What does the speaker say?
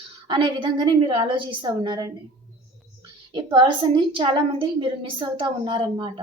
అనే విధంగానే మీరు ఆలోచిస్తూ ఉన్నారండి. ఈ పర్సన్ని చాలామంది మీరు మిస్ అవుతూ ఉన్నారనమాట.